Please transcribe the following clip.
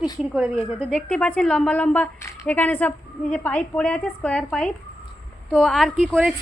বিক্রি করে দিয়েছে। তো দেখতে পাচ্ছেন লম্বা লম্বা এখানে সব এই যে পাইপ পড়ে আছে, স্কোয়ার পাইপ। তো আর কি করেছি।